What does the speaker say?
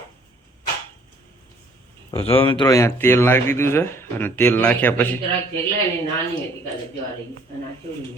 તો જો મિત્રો, અહીંયા તેલ નાખી દીધું છે અને તેલ નાખ્યા પછી નાની હતી કાલે જ્વારી અને આ કેવડી.